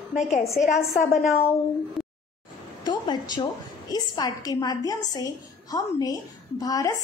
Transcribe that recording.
मैं कैसे रास्ता बनाऊं? तो बच्चों, इस पाठ के माध्यम से हमने भारत।